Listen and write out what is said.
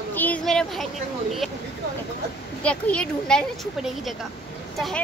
चीज मेरे भाई ने ढूंढी है, देखो ये ढूंढा है छुपने की जगह। चाहे।